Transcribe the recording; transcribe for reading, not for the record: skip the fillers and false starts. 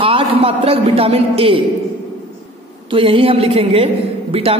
8 मात्रक vitamin A. तो यही हम लिखेंगे विटामिन।